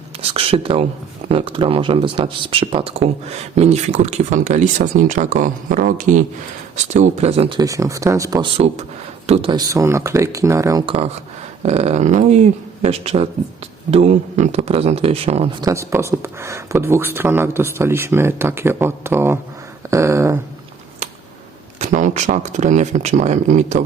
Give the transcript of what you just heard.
Skrzydeł, które możemy znać z przypadku minifigurki Vangelisa z Ninjago, rogi. Z tyłu prezentuje się w ten sposób. Tutaj są naklejki na rękach. No i jeszcze dół, no to prezentuje się on w ten sposób. Po dwóch stronach dostaliśmy takie oto pnącza, które nie wiem, czy mają imitować.